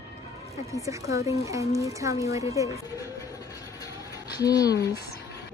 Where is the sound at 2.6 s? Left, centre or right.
Centre.